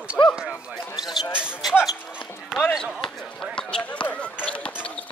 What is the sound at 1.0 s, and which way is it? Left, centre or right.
Basketball bounce, left.